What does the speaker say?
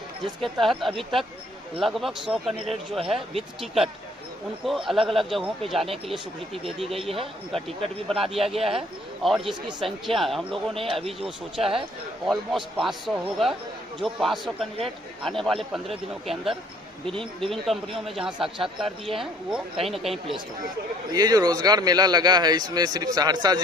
जिसके तहत अभी तक लगभग 100 कैंडिडेट जो है विथ टिकट उनको अलग अलग जगहों पे जाने के लिए स्वीकृति दे दी गई है, उनका टिकट भी बना दिया गया है और जिसकी संख्या हम लोगों ने अभी जो सोचा है ऑलमोस्ट 500 होगा, जो 500 कैंडिडेट आने वाले 15 दिनों के अंदर विभिन्न कंपनियों में जहां साक्षात्कार दिए हैं वो कहीं ना कहीं प्लेस्ड होंगे। ये जो रोजगार मेला लगा है इसमें सिर्फ सहरसा।